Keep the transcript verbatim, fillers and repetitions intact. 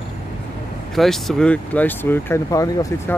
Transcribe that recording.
Gleich zurück, gleich zurück. Keine Panik auf die T H.